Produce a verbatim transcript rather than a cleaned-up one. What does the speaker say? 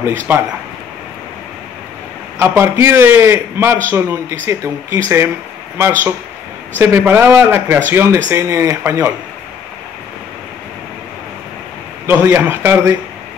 Hispana. A partir de marzo del noventa y siete, un quince de marzo, se preparaba la creación de C N N en español. Dos días más tarde,